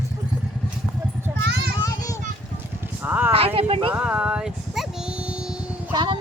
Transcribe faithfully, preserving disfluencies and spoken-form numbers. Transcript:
Hi చెప్పండి. Bye. Channel.